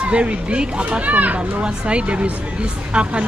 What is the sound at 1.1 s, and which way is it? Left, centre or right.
Speech, right.